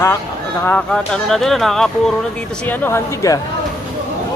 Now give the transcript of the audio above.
Ano na din, nakakapuro na dito si ano, Handig ah.